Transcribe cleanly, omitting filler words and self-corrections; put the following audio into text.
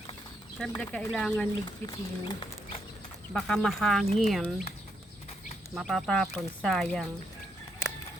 Siyempre, kailangan ligpitin. Baka mahangin. Matatapon, sayang.